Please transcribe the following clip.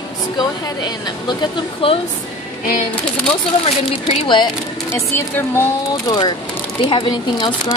So go ahead and look at them close, and because most of them are going to be pretty wet, and see if they're mold or they have anything else growing.